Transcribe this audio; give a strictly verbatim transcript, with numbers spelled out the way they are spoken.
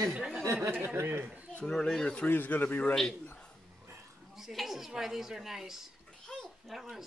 Sooner or later, three is gonna be right. See, this is why these are nice. That one's.